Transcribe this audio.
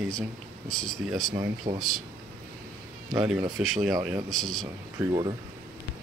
Amazing. This is the S9 Plus. Not even officially out yet. This is a pre-order.